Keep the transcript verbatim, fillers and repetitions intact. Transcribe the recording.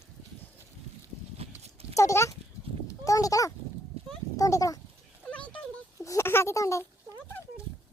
ചോട്ടിക്കള, തോണ്ടിക്കളോ, തോണ്ടിക്കളോ, ആദ്യം തോണ്ടേ.